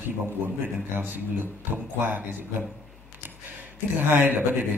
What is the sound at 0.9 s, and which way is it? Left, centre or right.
A man's voice, right.